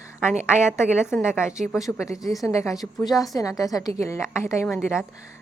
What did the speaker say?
आणि आई आता गेल्या संध्याकाळची पशुपतीची संध्याकाळची पूजा असते ना, त्यासाठी गेलेल्या आहेत आई मंदिरात.